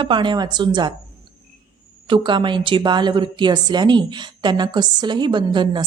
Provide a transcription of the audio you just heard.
पाण्यावाचून जात. तुकामाईंची बालवृत्ती असल्याने त्यांना कसलंही बंधन नसे.